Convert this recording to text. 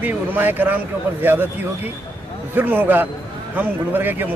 भी उलमाए कराम के ऊपर ज़्यादती होगी, जुल्म होगा, हम गुलबर्गा के।